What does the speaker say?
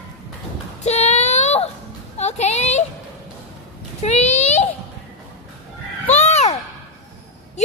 2, okay, 3, 4.